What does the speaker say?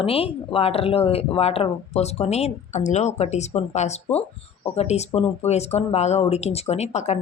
Water పోసుకొని అందులో 1 tea spoon పసుపు, 1 టీ స్పూన్ ఉప్పు వేసుకొని బాగా ఉడికించుకొని పక్కన.